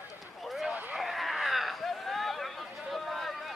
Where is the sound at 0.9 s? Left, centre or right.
Centre.